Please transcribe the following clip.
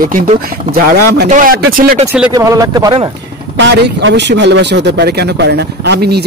কিন্তু যারা মানে তো একটা ছেলে একটা ছেলেকে ভালো লাগতে পারে না? পারে, অবশ্যই ভালোবাসা হতে পারে, কেন পারে না? আমি নিজে।